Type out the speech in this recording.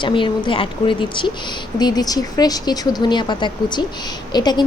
আমি এর মধ্যে অ্যাড করে দিচ্ছি। দিয়ে দিচ্ছি ফ্রেশ কিছু ধনিয়া পাতা কুচি। এটা কিন্তু।